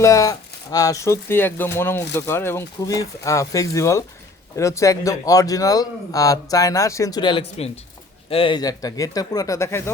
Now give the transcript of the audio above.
সত্যি একদম মনোমুগ্ধকর এবং খুবই ফ্লেক্সিবল। এটা হচ্ছে একদম original China century Alex print. এই যে একটা গেটটা পুরোটা দেখাই দাও।